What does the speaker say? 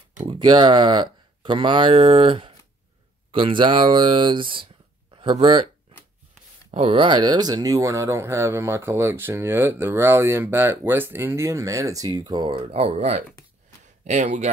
We got Kiermaier, Gonzalez, Herbert. All right, there's a new one I don't have in my collection yet. The Rallying Back West Indian Manatee card. All right. And we got